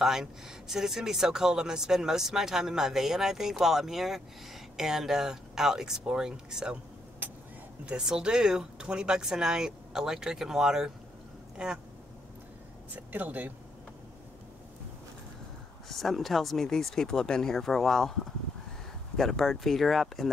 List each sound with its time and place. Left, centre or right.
0.0 s speech: centre
7.8 s speech: centre
12.9 s speech: right
15.9 s speech: centre
19.1 s speech: centre